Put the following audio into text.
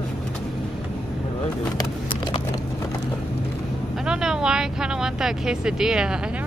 I don't know why I kind of want that quesadilla. I never